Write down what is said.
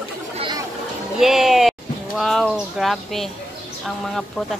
Yeah! Wow, grabe. Ang mga prutas.